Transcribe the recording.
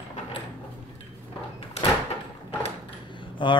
All